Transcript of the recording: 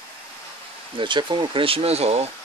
네, 제품을 그리시면서.